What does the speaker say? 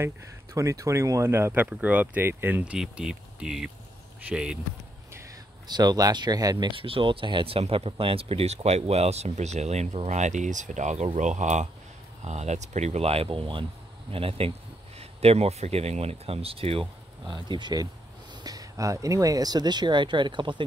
2021 pepper grow update in deep, deep, deep shade. So last year I had mixed results. I had some pepper plants produce quite well, some Brazilian varieties, Fidalgo Roja, that's a pretty reliable one. And I think they're more forgiving when it comes to deep shade. Anyway, so this year I tried a couple things.